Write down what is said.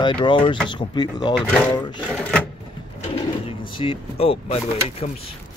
Side drawers is complete with all the drawers. As you can see, oh, by the way, it comes.